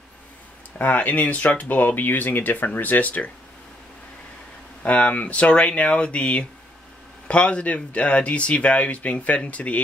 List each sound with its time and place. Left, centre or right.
0.7 s speech: left
4.8 s speech: left